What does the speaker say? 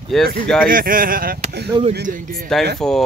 Yes guys, it's time for.